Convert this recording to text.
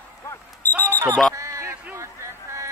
Kabah.